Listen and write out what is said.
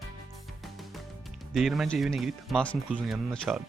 Değirmenci evine gidip masum kuzunun yanına çağırdı.